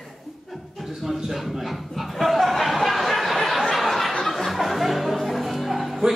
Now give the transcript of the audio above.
I just wanted to check the mic. Quick.